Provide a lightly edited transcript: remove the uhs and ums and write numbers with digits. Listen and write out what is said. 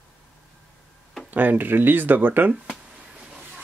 and release the button.